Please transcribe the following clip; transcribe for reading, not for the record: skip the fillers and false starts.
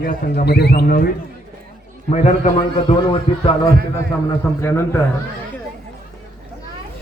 या संघामध्ये सामना होईल. मैदान क्रमांक 2 वरती चालू असलेला सामना संपल्यानंतर.